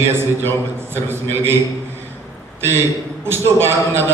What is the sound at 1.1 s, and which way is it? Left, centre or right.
Speech, right.